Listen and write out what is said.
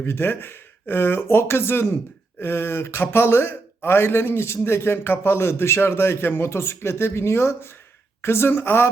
Bir de. O kızın kapalı, ailenin içindeyken kapalı, dışarıdayken motosiklete biniyor. Kızın